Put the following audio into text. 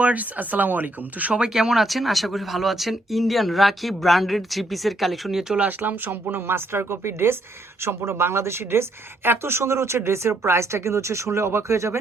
আসসালামু আলাইকুম। তো সবাই কেমন আছেন? আশা করি ভালো আছেন। ইন্ডিয়ান রাখি ব্র্যান্ডেড থ্রি পিসের কালেকশন নিয়ে চলে আসলাম। সম্পূর্ণ master copy dress, সম্পূর্ণ বাংলাদেশি ড্রেস। এত সুন্দর হচ্ছে ড্রেসের প্রাইসটা কিন্তু হচ্ছে শুনলে অবাক হয়ে যাবেন।